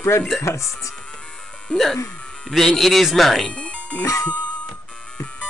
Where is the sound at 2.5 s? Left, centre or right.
Centre.